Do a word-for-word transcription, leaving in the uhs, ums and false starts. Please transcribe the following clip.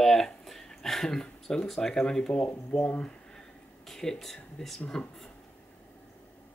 There. Um, so it looks like I've only bought one kit this month.